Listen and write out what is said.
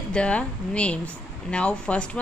The names. Now first one.